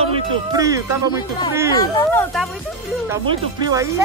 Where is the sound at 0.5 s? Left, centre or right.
Centre.